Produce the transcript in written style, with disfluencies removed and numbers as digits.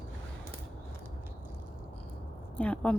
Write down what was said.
ย่างอ้อม